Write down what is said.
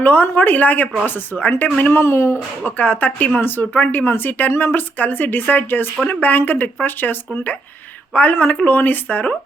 Loan కూడా ఇలాగే process. అంటే మినిమము ఒక 30 మంత్స్, 20 మంత్స్ ఈ 10 మెంబర్స్ కలిసి డిసైడ్ చేసుకొని బ్యాంక్ని రిక్వెస్ట్ చేసుకుంటే వాళ్ళు మనకు లోన్ ఇస్తారు.